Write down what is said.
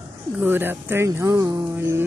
Good afternoon.